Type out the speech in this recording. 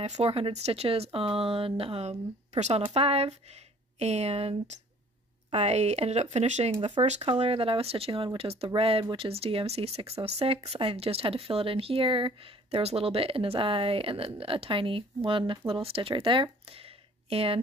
I have 400 stitches on Persona 5, and I ended up finishing the first color that I was stitching on, which is the red, which is DMC 606. I just had to fill it in here. There was a little bit in his eye, and then a tiny one little stitch right there. And